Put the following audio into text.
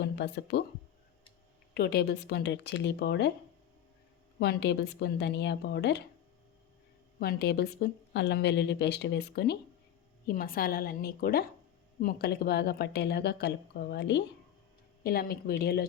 పసుపు, 2 tablespoon red chilli powder, 1 tablespoon ధనియా powder, 1 table spoon అల్లం వెల్లుల్లి పేస్ట్ వేసుకొని ఈ మసాలాలన్నీ కూడా ముక్కలకి బాగా పట్టేలాగా కలుపుకోవాలి. ఇలా మీకు వీడియోలో.